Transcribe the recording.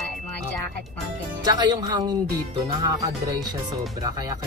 Mga jacket, mga ganyan. Tsaka yung hangin dito, nakaka-dry siya sobra. Kaya.